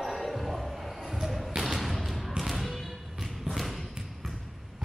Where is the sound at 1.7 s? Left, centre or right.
Centre.